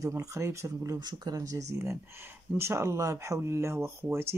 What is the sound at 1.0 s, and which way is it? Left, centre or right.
Speech, right.